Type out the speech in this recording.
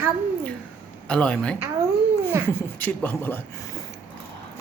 อร่อยไหม ชีสบอมอร่อย